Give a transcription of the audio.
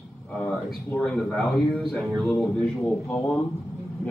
Exploring the values and your little visual poem.